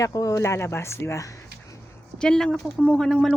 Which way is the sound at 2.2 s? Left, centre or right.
Centre.